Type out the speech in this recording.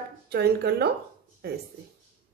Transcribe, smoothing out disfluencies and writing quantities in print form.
Join कर लो ऐसे।